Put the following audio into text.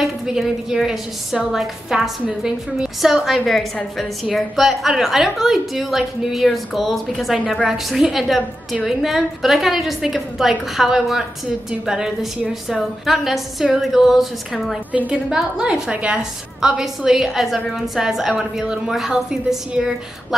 Like at the beginning of the year is just so like fast moving for me. So I'm very excited for this year. But I don't know, I don't really do like New Year's goals because I never actually end up doing them. But I kind of just think of like how I want to do better this year. So not necessarily goals, just kind of like thinking about life, I guess. Obviously, as everyone says, I want to be a little more healthy this year.